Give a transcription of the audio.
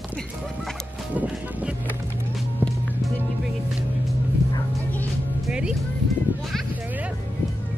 Then you bring it down. Okay. Ready? Yeah. Throw it up.